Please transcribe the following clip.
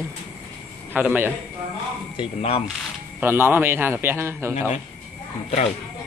ហៅតែម៉េចហ៎? ចេកប្រណំ ប្រណំមានថាសាពះហ្នឹងទៅត្រូវ ត្រូវ។